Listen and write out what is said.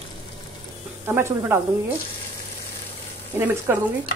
अब मैं इसमें डाल दूंगी ये, इन्हें मिक्स कर दूंगी।